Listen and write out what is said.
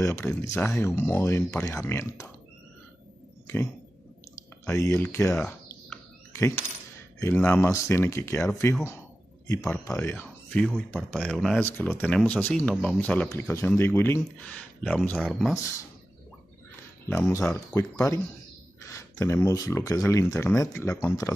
De aprendizaje o modo de emparejamiento. ¿Okay? Ahí él queda. ¿Okay? Él nada más tiene que quedar fijo y parpadea, fijo y parpadea. Una vez que lo tenemos así, nos vamos a la aplicación de eWeLink, le vamos a dar más, le vamos a dar Quick Pairing. Tenemos lo que es el internet, la contraseña.